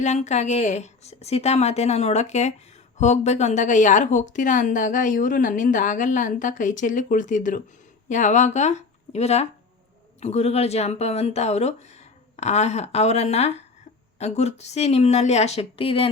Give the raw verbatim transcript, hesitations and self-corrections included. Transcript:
ಶ್ರೀಲಂಕಾಗೆ ಸೀತಾಮಾತೆನ ನೋಡೋಕ್ಕೆ ಹೋಗಬೇಕು ಅಂದಾಗ ಯಾರು ಹೋಗ್ತೀರಾ ಅಂದಾಗ ಇವರು ನನ್ನಿಂದ ಆಗಲ್ಲ ಅಂತ ಕೈ ಚೆಲ್ಲಿ ಕುಳಿತಿದ್ರು. ಯಾವಾಗ ಇವರ ಗುರುಗಳು ಜಾಂಬವಂತ ಅವರು ಅವರನ್ನು ಗುರುತಿಸಿ ನಿಮ್ಮಲ್ಲಿ ಆ ಶಕ್ತಿ ಇದೆ.